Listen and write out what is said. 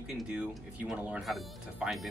You can do if you want to learn how to find.